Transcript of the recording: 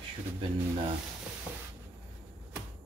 Should have been.